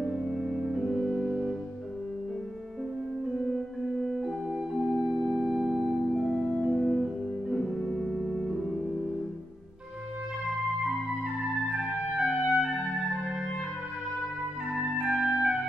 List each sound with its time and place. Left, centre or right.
0.0 s music: centre
3.4 s organ: centre
4.9 s organ: centre
5.8 s organ: centre
6.8 s music: centre
12.2 s clarinet: centre
15.0 s music: centre